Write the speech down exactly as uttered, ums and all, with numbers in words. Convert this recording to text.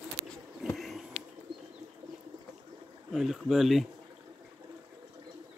هاي القبالي.